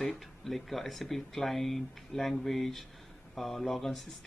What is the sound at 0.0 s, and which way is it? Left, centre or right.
Speech, centre.